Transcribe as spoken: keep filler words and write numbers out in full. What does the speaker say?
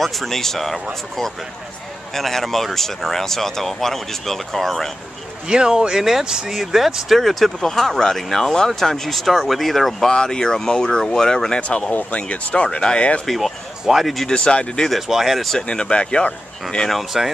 Worked for Nissan, I worked for corporate, and I had a motor sitting around, so I thought, well, why don't we just build a car around it? You know, and that's, that's stereotypical hot rodding now. A lot of times you start with either a body or a motor or whatever, and that's how the whole thing gets started. I ask people, why did you decide to do this? Well, I had it sitting in the backyard. Mm-hmm. You know what I'm saying?